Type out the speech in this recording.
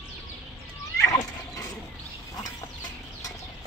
(no speech)